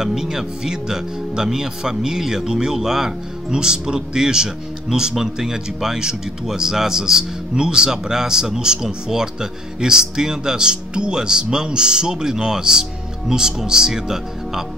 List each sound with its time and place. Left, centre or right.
0.0 s speech: centre